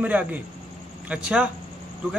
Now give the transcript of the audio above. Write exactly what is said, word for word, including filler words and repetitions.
मेरे आगे। अच्छा तू।